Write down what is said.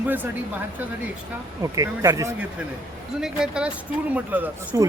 मुंबईसाठी, बाहेरच्यासाठी extra charges. घेतलेले आहे. अजून एक आहे, त्याला स्टूल म्हटलं जातं. स्टूल.